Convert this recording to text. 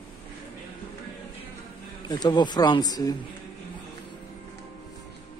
Это во Франции.